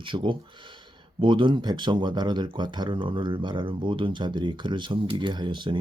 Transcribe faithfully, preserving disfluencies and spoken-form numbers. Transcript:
주고 모든 백성과 나라들과 다른 언어를 말하는 모든 자들이 그를 섬기게 하였으니.